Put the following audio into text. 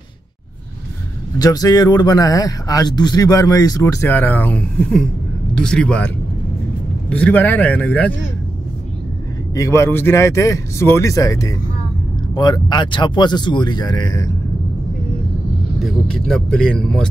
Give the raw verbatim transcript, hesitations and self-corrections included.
जब से ये रोड बना है आज दूसरी बार मैं इस रोड से आ रहा हूँ। दूसरी बार दूसरी बार आ रहे हैं ना विराज? एक बार उस दिन आए थे, सुगौली से आए थे, और आज छापुआ से सुगौली जा रहे हैं। देखो कितना प्लेन मस्त।